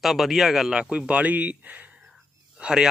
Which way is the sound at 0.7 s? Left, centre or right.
Centre.